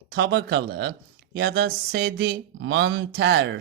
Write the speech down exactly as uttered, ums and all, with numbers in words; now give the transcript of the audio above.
Tabakalı ya da sedimanter.